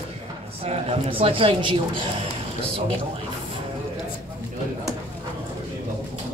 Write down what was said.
Black Dragon Shield. So get a life.